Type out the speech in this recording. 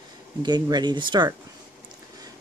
and getting ready to start.